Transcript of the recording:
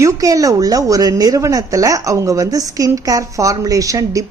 யூகேல உள்ள ஒரு நிறுவனத்தில் அவங்க வந்து skin care formulation.